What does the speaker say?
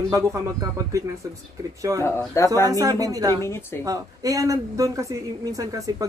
Bago ka magkapag-click ng subscription. Oo, dapat So, ang sabi nila, minimum 3 minutes eh. Oo. Eh, ano doon kasi, minsan kasi pag